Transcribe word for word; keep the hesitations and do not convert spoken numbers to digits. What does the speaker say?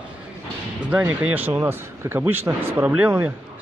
Здание, конечно, у нас, как обычно, с проблемами.